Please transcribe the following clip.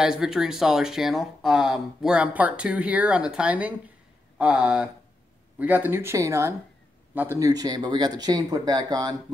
Guys, Victory Installers channel. We're on part 2 here on the timing. We got the new chain on. Not the new chain, but we got the chain put back on.